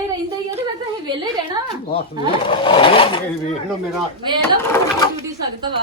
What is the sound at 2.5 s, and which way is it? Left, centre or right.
Speech, centre.